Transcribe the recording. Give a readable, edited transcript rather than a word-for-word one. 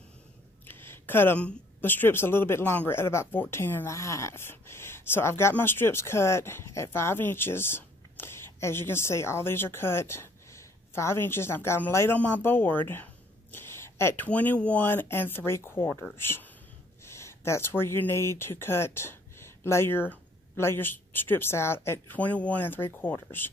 cut them, the strips a little bit longer at about 14 and a half. So I've got my strips cut at 5 inches. As you can see, all these are cut 5 inches. And I've got them laid on my board at 21 and 3/4. That's where you need to lay your strips out at 21 and 3/4.